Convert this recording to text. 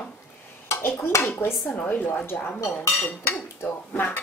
E quindi questo noi lo agiamo un po' in tutto, ma